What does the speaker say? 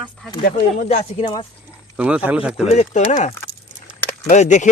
দেখো এর মধ্যে আছে কিনা মাছ। ওর মধ্যে থাকলে থাকতে পারে। খুলে দেখতে হবে না ভাই, দেখে।